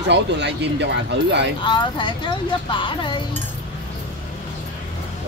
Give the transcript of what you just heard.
Số tôi livestream cho bà thử rồi. Ờ thiệt chứ, giúp bả đi.